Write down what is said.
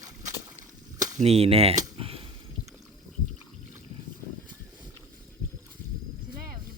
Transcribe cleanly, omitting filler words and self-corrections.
นี่แน่